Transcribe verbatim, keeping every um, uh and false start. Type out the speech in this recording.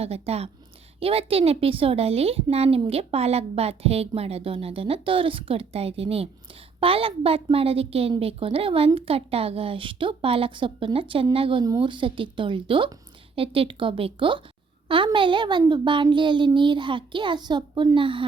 ಸ್ವಾಗತ. ಇವತ್ತಿನ ಎಪಿಸೋಡಲ್ಲಿ ನಾನು ನಿಮಗೆ ಪಾಲಕ್ ಬಾತ್ ಹೇಗೆ ಮಾಡೋದು ಅನ್ನೋದನ್ನು ತೋರಿಸ್ಕೊಡ್ತಾ ಇದ್ದೀನಿ. ಪಾಲಕ್ ಬಾತ್ ಮಾಡೋದಕ್ಕೆ ಏನು ಬೇಕು ಅಂದರೆ, ಒಂದು ಕಟ್ಟಾಗೋಷ್ಟು ಪಾಲಕ್ ಸೊಪ್ಪನ್ನು ಚೆನ್ನಾಗಿ ಒಂದು ಮೂರು ಸತಿ ತೊಳೆದು ಎತ್ತಿಟ್ಕೋಬೇಕು. ಆಮೇಲೆ ಒಂದು ಬಾಣಲಿಯಲ್ಲಿ ನೀರು ಹಾಕಿ ಆ ಸೊಪ್ಪನ್ನು.